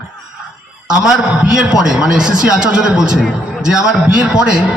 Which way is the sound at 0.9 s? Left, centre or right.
Centre.